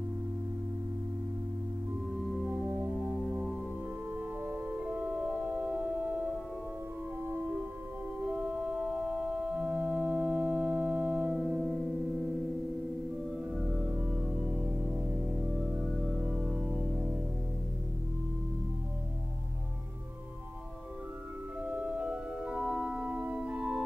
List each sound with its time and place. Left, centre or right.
4.5 s organ: right
7.2 s music: right
8.3 s organ: right
11.3 s music: centre
14.2 s music: centre
16.3 s organ: centre
21.6 s organ: right